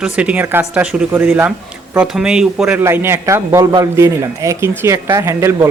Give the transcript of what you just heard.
সেটিংয়ের কাজটা শুরু করে দিলাম। প্রথমেই উপরের লাইনে একটা বল বাল্ব দিয়ে নিলাম, 1 ইঞ্চি একটা হ্যান্ডেল বল।